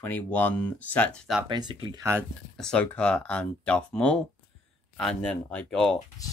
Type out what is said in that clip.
21 set that basically had Ahsoka and Darth Maul. And then I got